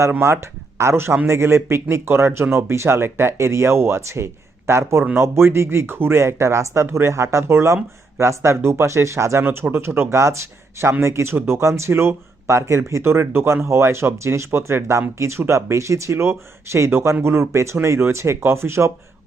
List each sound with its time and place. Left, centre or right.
0.1 s speech: right